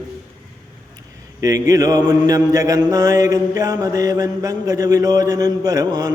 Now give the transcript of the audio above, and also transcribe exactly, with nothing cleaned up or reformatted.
എങ്കിലോ മുന്നം ജഗന്നായകൻ Ramadevan പങ്കജവിലോചനൻ പരമാന.